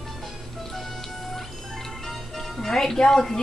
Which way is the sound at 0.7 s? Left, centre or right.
Centre.